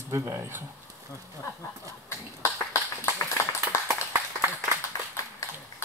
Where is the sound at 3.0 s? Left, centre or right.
Left.